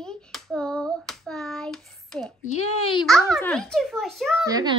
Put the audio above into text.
4, 5, 6. Yay, well done. Beautiful song. You're going